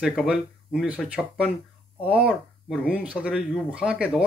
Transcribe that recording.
से कबल 1956 और मरहूम सदर अयूब खां के दौर।